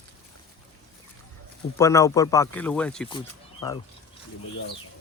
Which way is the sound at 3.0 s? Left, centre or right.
Centre.